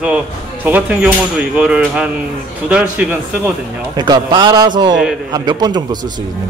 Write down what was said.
그래서 저 같은 경우도 이거를 한 2달씩은 쓰거든요. 그러니까 빨아서 한 몇 번 정도 쓸 수 있는